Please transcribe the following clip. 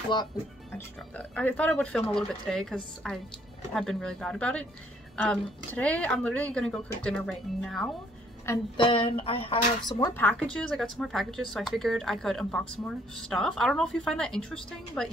Vlog. Ooh, I just dropped that. I thought I would film a little bit today because I have been really bad about it. Today I'm literally gonna go cook dinner right now, and then I have some more packages. I got some more packages, so I figured I could unbox some more stuff. I don't know if you find that interesting, but.